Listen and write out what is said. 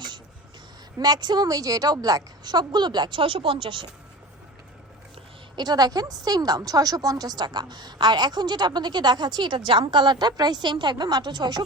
Maximum এই যে এটাও ব্ল্যাক, সবগুলো ব্ল্যাক, 650-এ। এটা দেখেন, সেম দাম 650 টাকা। আর এখন যেটা আপনাদেরকে দেখাচ্ছি, এটা জাম কালারটা, প্রাইস সেম থাকবে মাত্র 600।